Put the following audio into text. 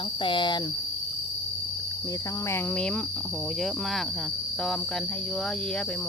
ทั้งแตน มีทั้งแมงมิ้มโอ้โหเยอะมากค่ะ ตอมกันให้ยั้วเยี้ยไปหมด